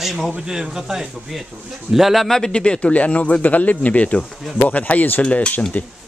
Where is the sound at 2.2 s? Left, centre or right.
Centre; by 5.2 s left.